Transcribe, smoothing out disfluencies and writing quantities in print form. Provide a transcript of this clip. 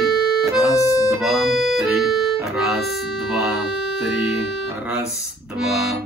Раз, два, три, раз, два, три, раз, два.